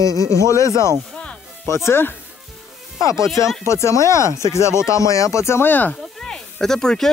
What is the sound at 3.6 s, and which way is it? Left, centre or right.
Speech, left.